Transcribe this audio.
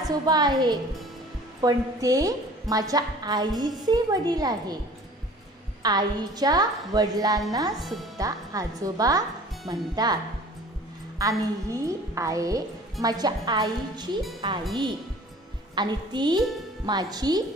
आजोबा आहेत, पण ते माझ्या आईचे वडील आहेत. आईच्या वडिलांना सुद्धा आजोबा म्हणतात. आणि ही आहे माझ्या आईची आई आणि ती माझी.